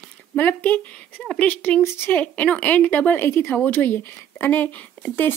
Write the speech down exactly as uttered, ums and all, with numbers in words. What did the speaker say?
મતલબ કે આપણી સ્ટ્રિંગ્સ છે એનો એન્ડ ડબલ એથી થવો જોઈએ અને તે.